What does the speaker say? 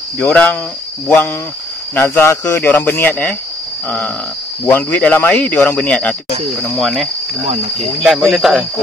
Diorang buang nazar ke, diorang berniat eh. Buang duit dalam air, diorang berniat. Tu penemuan eh. Penemuan, okey. Dan boleh tak?